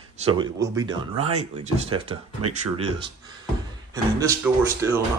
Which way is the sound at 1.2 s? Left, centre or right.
Centre.